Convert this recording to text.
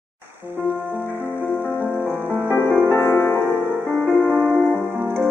(no speech)